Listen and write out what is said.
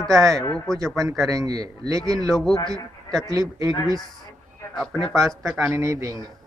है वो कुछ अपन करेंगे, लेकिन लोगों की तकलीफ एक भी अपने पास तक आने नहीं देंगे।